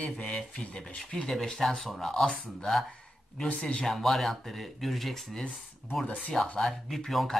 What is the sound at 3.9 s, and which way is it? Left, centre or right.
Speech, centre.